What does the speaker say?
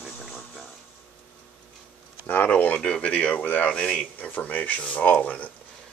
Anything like that. Now, I don't want to do a video without any information at all in it.